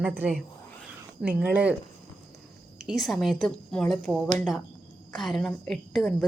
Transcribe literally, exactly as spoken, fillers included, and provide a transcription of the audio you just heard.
അത്രേ, നിങ്ങൾ ഈ സമയത്ത് മോളെ പോവണ്ട, കാരണം എട്ട് ഒൻപത്.